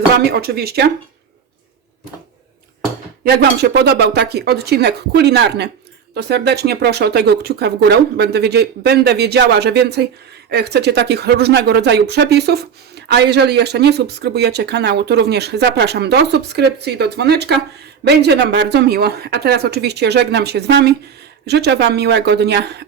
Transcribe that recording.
Z Wami oczywiście. Jak Wam się podobał taki odcinek kulinarny, to serdecznie proszę o tego kciuka w górę. Będę wiedziała, że więcej chcecie takich różnego rodzaju przepisów. A jeżeli jeszcze nie subskrybujecie kanału, to również zapraszam do subskrypcji, do dzwoneczka. Będzie nam bardzo miło. A teraz oczywiście żegnam się z Wami. Życzę Wam miłego dnia.